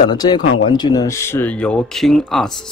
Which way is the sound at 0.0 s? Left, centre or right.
Centre.